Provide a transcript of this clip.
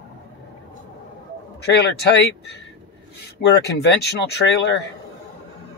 Trailer type, we're a conventional trailer.